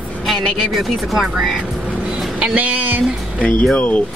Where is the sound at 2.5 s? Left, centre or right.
Right.